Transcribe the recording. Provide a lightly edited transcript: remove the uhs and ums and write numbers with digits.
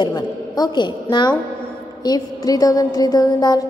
One. Okay, now if 3000 3000 are